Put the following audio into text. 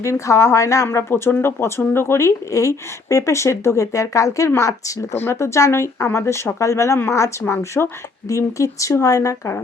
দিন খাওয়া হয় না, আমরা প্রচণ্ড পছন্দ করি এই পেঁপে সেদ্ধ খেতে। আর কালকের মাছ ছিল, তোমরা তো জানোই আমাদের সকালবেলা মাছ মাংস ডিম কিচ্ছু হয় না, কারণ।